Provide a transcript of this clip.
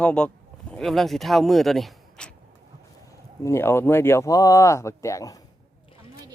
เฮาบอกกำลังสิเท้ามือตัวนี้ นี่เอาหน่วยเดียวพอบักแตง